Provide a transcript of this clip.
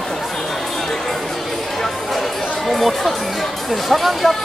もう持つ時しゃがんじゃって。